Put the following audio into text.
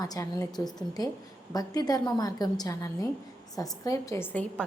మా ఛానల్ని చూస్తుంటే భక్తి ధర్మ మార్గం ఛానల్ని సబ్స్క్రైబ్ చేసి.